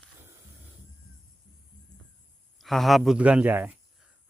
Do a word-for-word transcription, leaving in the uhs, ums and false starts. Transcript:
हा हा बुधगांजा आहे.